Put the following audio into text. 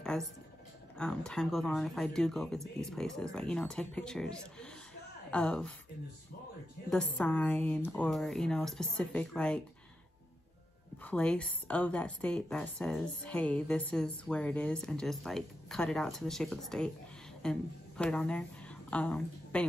As time goes on, if I do go visit these places, like, you know, take pictures of the sign or, you know, specific like place of that state that says, hey, this is where it is, and just like cut it out to the shape of the state and put it on there. But